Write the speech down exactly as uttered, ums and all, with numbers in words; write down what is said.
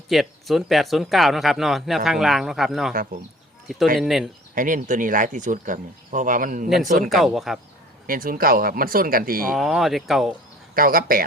เจ็ดศูนย์แปดศูนย์เก้านะครับเนาะแนวทางรางเนาะครับเนาะ ครับผม ที่ต้นเน้น ให้เน้นตัวนี้หลายที่สุดครับนี่เพราะว่ามัน ๆเน้นศูนย์เก้าบ่ครับ เน้นศูนย์เก้าครับ มันส้นกันที่ อ๋อเด็กเก่า เก้ากับแปด